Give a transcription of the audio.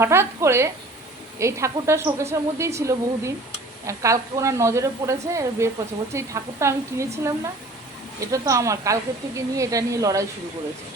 হঠাৎ করে এই ঠাকুরটা শোকেসের মধ্যেই ছিল বহুদিন, কালকে ওনার নজরে পড়েছে, বের করছে, বলছে এই ঠাকুরটা আমি কিনেছিলাম না, এটা তো আমার, কালকের থেকে নিয়ে এটা নিয়ে লড়াই শুরু করেছে।